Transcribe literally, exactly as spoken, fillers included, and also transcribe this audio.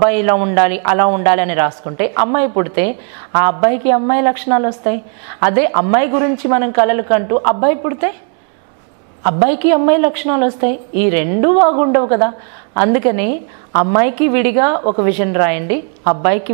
అబ్బాయి ఇలా ఉండాలి అలా ఉండాలి అని రాసుకుంటే అమ్మాయి పుడితే ఆ అబ్బాయికి అమ్మాయి లక్షణాలు వస్తాయి. అదే అమ్మాయి గురించి మనం కలలు కంటూ అబ్బాయి పుడితే అబ్బాయికి అమ్మాయి లక్షణాలు వస్తాయి. ఈ రెండు బాగుండవు కదా. అందుకని అమ్మాయికి విడిగా ఒక విజన్ రాయండి, అబ్బాయికి.